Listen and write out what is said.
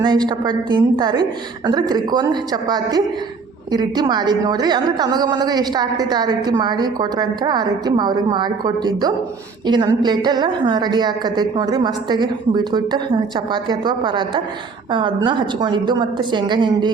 ಇಷ್ಟಪಟ್ಟು ತಿಂತಾರೆ. ಅಂದ್ರೆ ತ್ರಿಕೋನ ಚಪಾತಿ ಈ ರೀತಿ ಮಾಡಿದ್ದು ನೋಡ್ರಿ. ಅಂದ್ರೆ ತನಗೆ ಮನಗೆ ಇಷ್ಟ ಆಗ್ತೈತೆ ಆ ರೀತಿ ಮಾಡಿ ಕೊಟ್ರೆ ಅಂತ ಆ ರೀತಿ ಅವ್ರಿಗೆ ಮಾಡಿಕೊಟ್ಟಿದ್ದು. ಈಗ ನನ್ನ ಪ್ಲೇಟೆಲ್ಲ ರೆಡಿ ಆಕತೈತೆ ನೋಡ್ರಿ. ಮಸ್ತಾಗಿ ಬೀಟ್ರೂಟ್ ಚಪಾತಿ ಅಥವಾ ಪರಾಟ ಅದನ್ನ ಹಚ್ಕೊಂಡಿದ್ದು. ಮತ್ತು ಶೇಂಗಾ ಹಿಂಡಿ.